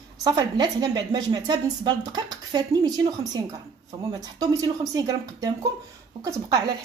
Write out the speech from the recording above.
صافي البنات، هنا من بعد ما جمعتها بالنسبة للدقيق كفاتني 250 غرام، فالمهم تحطوا 250 غرام قدامكم وكتبقى على.